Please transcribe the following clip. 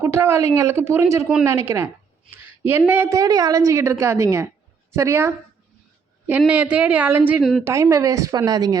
குற்றவாளிங்களுக்கு புரிஞ்சிருக்கும்னு நினைக்கிறேன். என்னைய தேடி அலைஞ்சிக்கிட்டு இருக்காதீங்க, சரியா? என்னைய தேடி அலைஞ்சி டைமை வேஸ்ட் பண்ணாதீங்க.